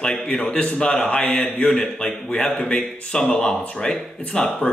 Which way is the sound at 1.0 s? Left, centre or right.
Left.